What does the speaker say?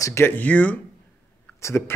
To get you to the